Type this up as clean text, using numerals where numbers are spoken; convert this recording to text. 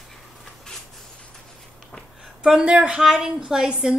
From their hiding place in